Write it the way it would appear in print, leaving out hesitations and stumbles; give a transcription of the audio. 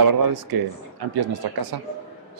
La verdad es que AMPIA es nuestra casa.